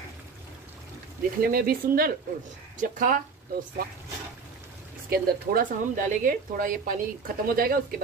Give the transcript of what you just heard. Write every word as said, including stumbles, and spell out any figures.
दिखने में भी सुंदर और चखा तो स्वाद। इसके अंदर थोड़ा सा हम डालेंगे, थोड़ा ये पानी खत्म हो जाएगा उसके बाद।